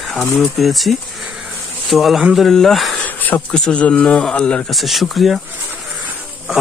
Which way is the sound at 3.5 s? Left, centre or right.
Centre.